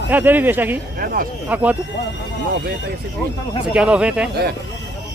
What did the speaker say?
É a dele, esse aqui? É nosso. A quanto? 90 e 120. Esse aqui é 90, é? É.